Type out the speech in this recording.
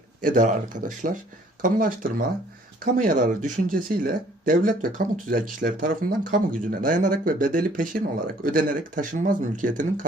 Eder arkadaşlar. Kamulaştırma, kamu yararı düşüncesiyle devlet ve kamu tüzel kişileri tarafından kamu gücüne dayanarak ve bedeli peşin olarak ödenerek taşınmaz mülkiyetinin